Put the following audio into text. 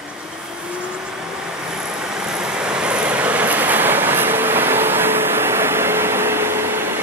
(no speech)